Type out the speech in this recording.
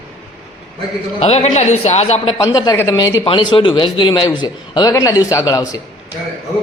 બાકી તમારે હવે કેટલા દિવસે? આજ આપણે 15 તારીખે તમે અહીંથી પાણી છોડ્યું, વેજદુરીમાં આવ્યું છે, હવે કેટલા દિવસે આગળ આવશે? ત્યારે હવે.